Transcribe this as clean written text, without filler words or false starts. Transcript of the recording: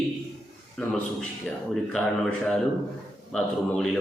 നമ്മൾ സൂക്ഷിക്കുക. ഒരു കാരണവശാലും ബാത്റൂമുകളിലോ.